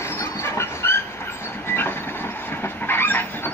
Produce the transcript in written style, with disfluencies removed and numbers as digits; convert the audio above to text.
(no speech)